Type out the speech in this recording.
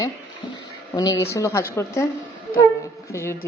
উনি গেছিল কাজ করতে, তো খেজুর।